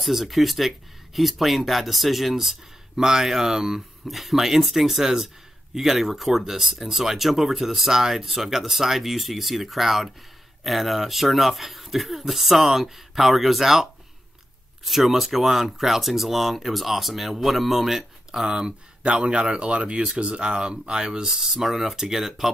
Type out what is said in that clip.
His acoustic. He's playing Bad Decisions. My instinct says, you got to record this. And so I jump over to the side. So I've got the side view so you can see the crowd. And sure enough, through the song, power goes out. Show must go on. Crowd sings along. It was awesome, man. What a moment. That one got a lot of views because I was smart enough to get it public.